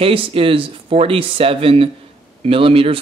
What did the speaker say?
Case is 47 millimeters